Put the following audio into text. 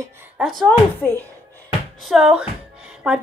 That's all of it. So, my.